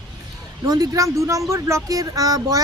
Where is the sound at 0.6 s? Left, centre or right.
Right.